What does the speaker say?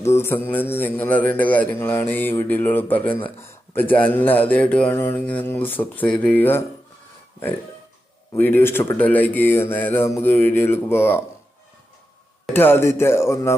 ദിവസങ്ങളിൽ നിങ്ങളറിയേണ്ട കാര്യങ്ങളാണ് ഈ വീഡിയോയിലൂടെ പറയുന്നത്. അപ്പോൾ ചാനൽ ആദ്യമായിട്ട് കാണുവാണെങ്കിൽ നിങ്ങൾ സബ്സ്ക്രൈബ് ചെയ്യുക, വീഡിയോ ഇഷ്ടപ്പെട്ടാൽ ലൈക്ക് ചെയ്യുക. നേരെ നമുക്ക് വീഡിയോയിലേക്ക് പോകാം. ഏറ്റവും ആദ്യത്തെ ഒന്നാം.